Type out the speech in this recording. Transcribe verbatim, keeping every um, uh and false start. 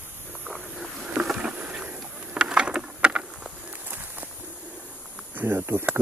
Já tô ficando.